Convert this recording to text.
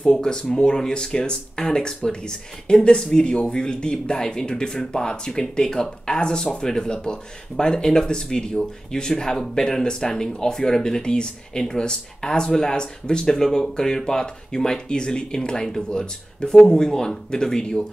Focus more on your skills and expertise. In this video, we will deep dive into different paths you can take up as a software developer. By the end of this video, you should have a better understanding of your abilities, interests, as well as which developer career path you might easily incline towards. Before moving on with the video,